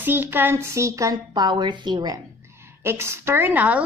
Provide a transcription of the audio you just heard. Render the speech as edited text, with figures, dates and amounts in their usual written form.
Secant-secant power theorem. External.